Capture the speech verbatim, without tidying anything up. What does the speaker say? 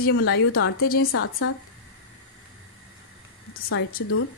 ये मलाई उतारते जाएं साथ साथ, तो साइड से दूध।